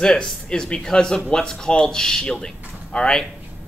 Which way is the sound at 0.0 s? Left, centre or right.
Centre.